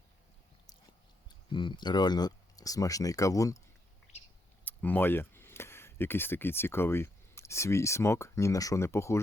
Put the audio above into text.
Реально смачний кавун. Має якийсь такий цікавий свій смак, ні на що не похожий.